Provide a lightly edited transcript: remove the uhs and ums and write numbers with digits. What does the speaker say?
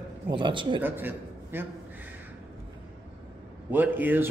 Well, that's it. That's it. Yeah. What is